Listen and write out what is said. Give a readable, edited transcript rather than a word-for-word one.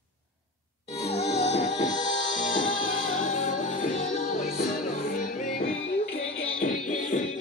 Maybe you can't.